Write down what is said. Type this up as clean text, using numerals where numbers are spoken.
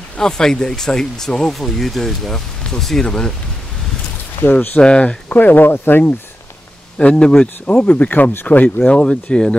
I find it exciting, so hopefully you do as well. So I'll see you in a minute. There's quite a lot of things in the woods. I hope it becomes quite relevant to you in